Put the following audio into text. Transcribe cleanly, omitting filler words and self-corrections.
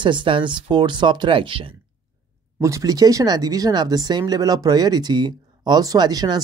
S stands for subtraction. Multiplication and division have the same level of priority, also addition and